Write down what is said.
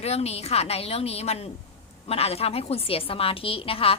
เรื่องนี้ค่ะ ในเรื่องนี้มันอาจจะทำให้คุณเสียสมาธินะคะ